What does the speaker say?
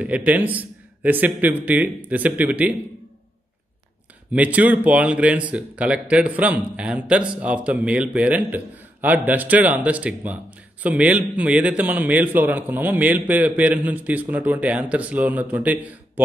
Attains receptivity. Matured pollen grains collected from anthers of the male parent are dusted on the stigma. So male ఏదైతే మనం male flower అనుకున్నామో male parent నుంచి తీసుకున్నటువంటి యాంథర్స్లో ఉన్నటువంటి